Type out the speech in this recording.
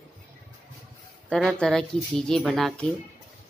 तरह तरह की चीज़ें बना के।